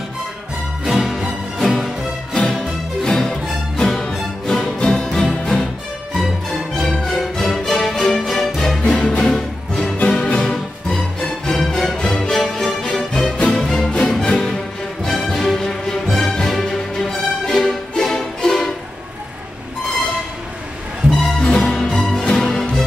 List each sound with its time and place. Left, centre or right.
0.8 s music: centre
3.0 s music: centre
6.1 s music: centre
8.8 s music: left
21.5 s music: centre